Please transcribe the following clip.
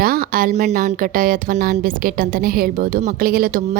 Almond ನಾನ್ ಕಟಾಯಿ ಅಥವಾ ನಾನ್ biscuit ಅಂತಲೇ ಹೇಳ್ಬೋದು. ಮಕ್ಕಳಿಗೆಲ್ಲ ತುಂಬ.